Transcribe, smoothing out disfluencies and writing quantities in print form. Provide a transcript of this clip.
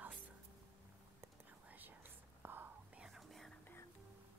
Delicious. Oh man, oh man, oh man.